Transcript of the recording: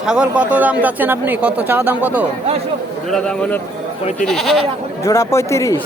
ছাগল কত দাম চাচ্ছেন আপনি? কত চাওয়া দাম কত? জোড়া দাম হলো 35। জোড়া 35।